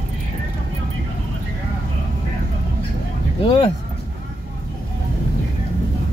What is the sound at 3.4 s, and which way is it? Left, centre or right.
Vehicle, left.